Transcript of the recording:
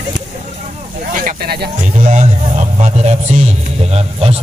Ini kapten aja. Itulah Amatir FC dengan.